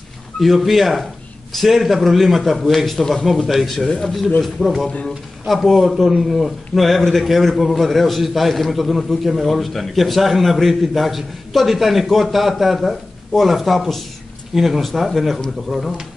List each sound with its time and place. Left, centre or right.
0.4 s a man's voice: centre
3.0 s a man's voice: centre
3.4 s a man's voice: centre